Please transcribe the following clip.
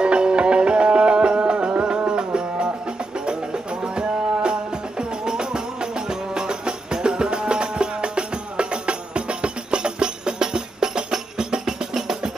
(no speech)